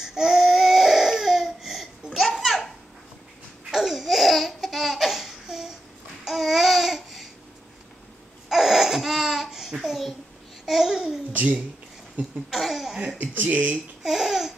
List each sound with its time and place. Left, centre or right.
0.0 s baby cry: centre
3.7 s laughter: centre
6.2 s babbling: centre
8.5 s laughter: centre
9.8 s babbling: centre
11.3 s speech: right
12.4 s cough: centre
13.2 s speech: right
14.0 s laughter: centre